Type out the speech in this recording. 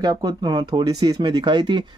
आपको थोड़ी सी इसमें दिखाई थी।